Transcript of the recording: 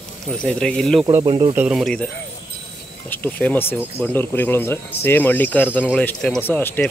ನೋಡಿ ಸ್ನೇಹಿತರೆ, ಇಲ್ಲೂ ಕೂಡ ಬಂಡೂರು ಟಗರು ಮರಿ ಇದೆ. ಅಷ್ಟು ಫೇಮಸ್ ಇವು ಬಂಡೂರು ಕುರಿಗಳು ಅಂದರೆ. ಸೇಮ್ ಹಳ್ಳಿಕಾರ್ ದನಗಳು ಎಷ್ಟು ಫೇಮಸ್ಸೋ ಅಷ್ಟೇ.